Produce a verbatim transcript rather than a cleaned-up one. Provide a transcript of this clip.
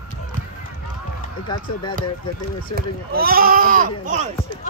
It got so bad that, that they were serving it like Oh, underhand.